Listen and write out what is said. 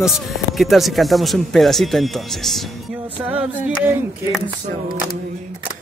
¿Qué tal si cantamos un pedacito entonces? Sabes bien quién soy.